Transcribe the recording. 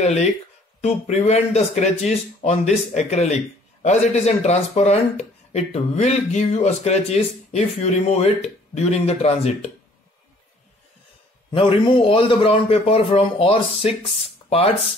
Acrylic to prevent the scratches on this acrylic. As it is in transparent, it will give you a scratches if you remove it during the transit. Now remove all the brown paper from all 6 parts.